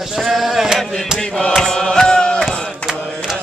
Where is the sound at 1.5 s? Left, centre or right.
Centre.